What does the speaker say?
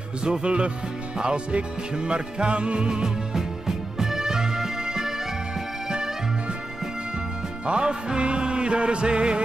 Zo vlug als ik maar kan. Auf Wiedersehen.